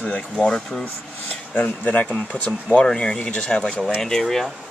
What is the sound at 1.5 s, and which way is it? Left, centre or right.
Speech, left.